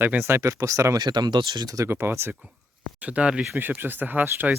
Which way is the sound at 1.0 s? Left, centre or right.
Right.